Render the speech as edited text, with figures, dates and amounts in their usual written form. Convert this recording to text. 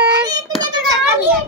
अरे।